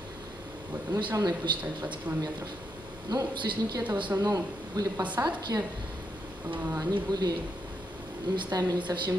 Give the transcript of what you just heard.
Вот, но мы все равно их посчитали 20 километров. Ну, сосняки это в основном были посадки, они были местами не совсем.